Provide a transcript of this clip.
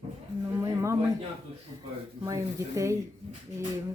Ну, ми мами, маємо дітей, і